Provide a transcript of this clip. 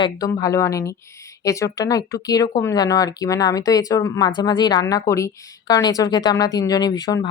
একদম ভালো আনেনি। এঁচোড়টা না একটু কীরকম যেন আর কি, মানে আমি তো এঁচোড় মাঝে মাঝেই রান্না করি, কারণ এঁচোড় খেতে আমরা তিনজনই ভীষণ।